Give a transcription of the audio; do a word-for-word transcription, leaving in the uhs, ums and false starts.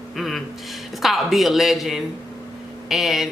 Mm. It's called Be a Legend, and